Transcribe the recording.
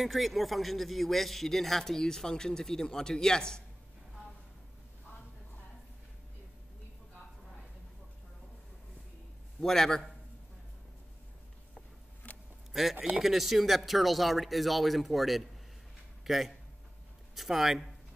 Can create more functions if you wish. You didn't have to use functions if you didn't want to. Yes? On the test, if we forgot to write import turtles, would we be Whatever. You can assume that turtles is always imported. Okay? It's fine.